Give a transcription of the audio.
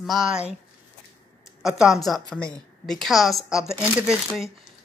A thumbs up for me because of the individually.